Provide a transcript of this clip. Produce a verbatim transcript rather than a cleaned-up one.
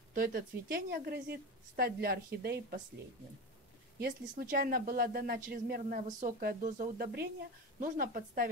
то это цветение грозит стать для орхидеи последним. Если случайно была дана чрезмерно высокая доза удобрения, нужно подставить.